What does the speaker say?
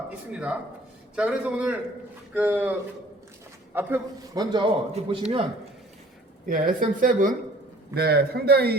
있습니다. 자, 그래서 오늘 그 앞에 먼저 이렇게 보시면 예, SM7 네, 상당히.